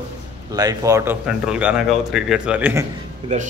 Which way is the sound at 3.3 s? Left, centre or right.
Right.